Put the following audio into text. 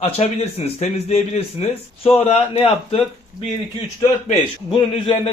Açabilirsiniz, temizleyebilirsiniz. Sonra ne yaptık? 1, 2, 3, 4, 5. Bunun üzerine